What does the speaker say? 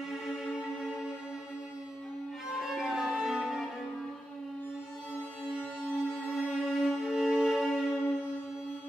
(no speech)